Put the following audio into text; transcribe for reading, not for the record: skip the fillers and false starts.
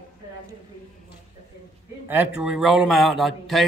After we roll them out, I